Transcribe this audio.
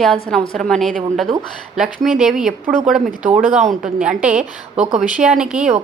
చేయాల్సిన అవసరం అనేది ఉండదు. లక్ష్మీదేవి ఎప్పుడూ కూడా మీకు తోడుగా ఉంటుంది. అంటే ఒక విషయానికి.